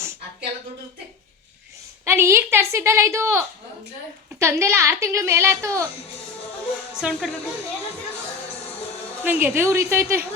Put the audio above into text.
ಅದಕ್ಕೆಲ್ಲ ದುಡ್ಡು ಇರುತ್ತೆ. ನಾನು ಈಗ ತರ್ಸಿದ್ದಲ್ಲ ಇದು, ತಂದೆಲ್ಲ 6 ತಿಂಗಳು ಮೇಲಾತು. ಸೌಂಡ್ ಕಡಿಮೆ ಮಾಡು. ನಂಗೆ ಎದೆ ಉರಿತೈತೆ.